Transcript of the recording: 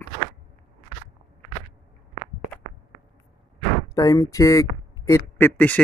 Time check, 8:56.